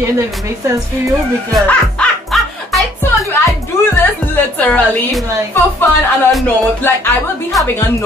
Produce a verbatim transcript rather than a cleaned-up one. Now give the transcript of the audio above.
If it makes sense for you, because I told you I do this literally like, for fun and a normal, like I will be having a